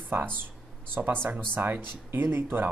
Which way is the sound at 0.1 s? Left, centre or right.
Right.